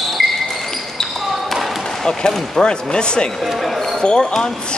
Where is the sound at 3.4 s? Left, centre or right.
Centre.